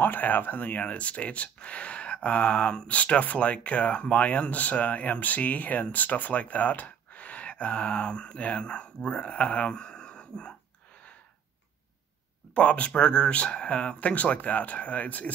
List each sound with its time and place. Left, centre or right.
0.0 s speech: left; by 10.5 s centre
12.5 s speech: left